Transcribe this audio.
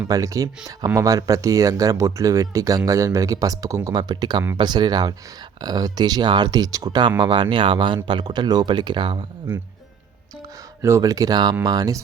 పలికి అమ్మవారి ప్రతి దగ్గర బొట్లు పెట్టి గంగాజలం పలికి పసుపు కుంకుమ పెట్టి కంపల్సరీ రావాలి. తీసి హారతి ఇచ్చుకుంటూ అమ్మవారిని ఆవాహన పలుకుట లోపలికి రామ్మ అని.